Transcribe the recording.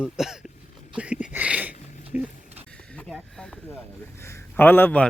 হাওলা।